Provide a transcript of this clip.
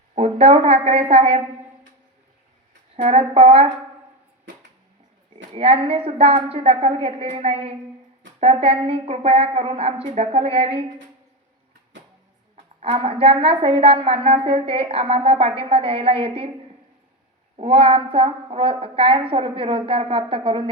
उद्धव ठाकरे साहेब, शरद पवार यांनी सुद्धा आमची दखल घेतलेली नाही, तर त्यांनी कृपया करून आमची दखल घ्यावी. ज्यांना संविधान मान्य असेल ते आम्हाला पाठिंबा द्यायला येतील व आमचा कायमस्वरूपी रोजगार प्राप्त करून.